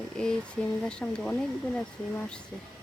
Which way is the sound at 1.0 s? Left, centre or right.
Left.